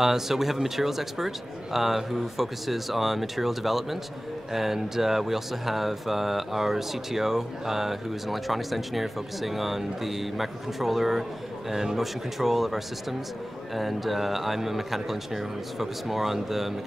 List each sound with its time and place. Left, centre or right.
0.0 s speech: centre
11.7 s speech: centre
12.0 s speech: centre